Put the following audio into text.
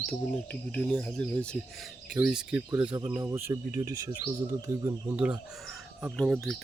গুরুত্বপূর্ণ একটি ভিডিও নিয়ে হাজির হয়েছি। কেউ স্কিপ করে যাবেন না, অবশ্যই ভিডিওটি শেষ পর্যন্ত দেখবেন। বন্ধুরা, আপনারা দেখতে।